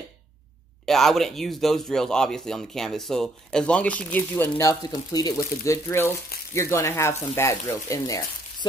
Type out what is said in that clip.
I wouldn't use those drills obviously on the canvas. So as long as she gives you enough to complete it with the good drills, you're going to have some bad drills in there.